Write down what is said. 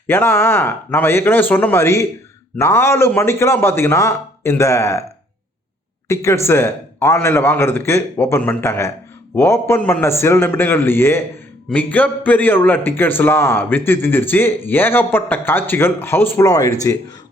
ஏன்னா நம்ம ஏற்கனவே சொன்ன மாதிரி 4 மணிக்கெல்லாம் பார்த்தீங்கன்னா இந்த டிக்கெட்ஸு ஆன்லைனில் வாங்குறதுக்கு ஓப்பன் பண்ணிட்டாங்க. ஓப்பன் பண்ண சில நிமிடங்கள்லேயே மிகப்பெரிய உள்ள டிக்கெட்ஸ்லாம் விற்று திந்திருச்சு. ஏகப்பட்ட காட்சிகள் ஹவுஸ்ஃபுல்லாக ஆயிடுச்சு.